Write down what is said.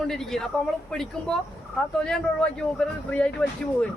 കൊണ്ടിരിക്കുകയാണ്. അപ്പൊ നമ്മൾ പിടിക്കുമ്പോൾ ആ തൊലി കൊണ്ട് ഒഴിവാക്കി മൂപ്പര് ഫ്രീ ആയിട്ട് വലിച്ചു പോവുകയാണ്.